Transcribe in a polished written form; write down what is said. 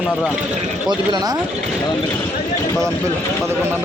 పోతు పిల్లనా? 11 పిల్ల, 11.5.